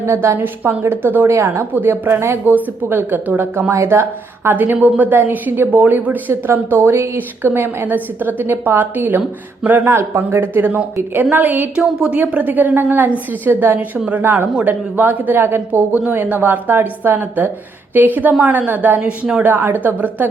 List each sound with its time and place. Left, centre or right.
0.0 s a woman's voice: right
11.8 s a woman's voice: centre
12.3 s a woman's voice: right